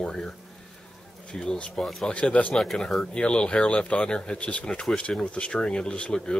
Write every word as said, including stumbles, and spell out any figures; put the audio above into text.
More here. A few little spots. But like I said, that's not gonna hurt. You got a little hair left on there. It's just gonna twist in with the string. It'll just look good.